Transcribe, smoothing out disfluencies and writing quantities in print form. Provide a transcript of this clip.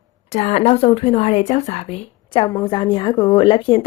ဒါနောက်ဆုံးထွင်းသွားတဲ့ကျောက်စာပဲ။ကျောက်မှုံစာများကိုလက်ဖြင့်